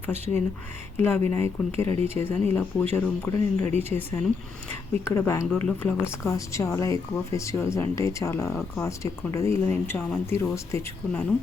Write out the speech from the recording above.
First నేను ఇలా వినాయకునికి రెడీ చేశాను. ఇలా పూజ రూమ్ కూడా నేను రెడీ చేశాను. ఇక్కడ బెంగళూరులో ఫ్లవర్స్ కాస్ట్ చాలా ఎక్కువ, ఫెస్టివల్స్ అంటే చాలా కాస్ట్ ఎక్కువ ఉంటుంది. ఇలా నేను చామంతి రోజ్ తెచ్చుకున్నాను.